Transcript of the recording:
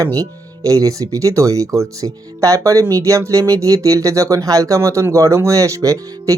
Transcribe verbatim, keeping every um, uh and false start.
আমি এই রেসিপিটি তৈরি করছি। তারপরে মিডিয়াম ফ্লেমে দিয়ে তেলটা যখন হালকা মতন গরম হয়ে আসবে, ঠিক।